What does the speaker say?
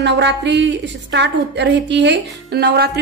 Navratri start रहती है। नवरात्रि।